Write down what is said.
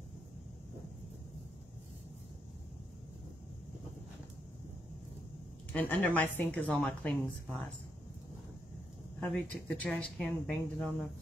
And under my sink is all my cleaning supplies. Hubby took the trash can and banged it on the